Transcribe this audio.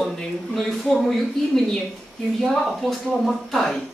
Формою імені ім'я апостола Маттай.